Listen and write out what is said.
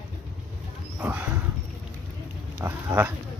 আহা।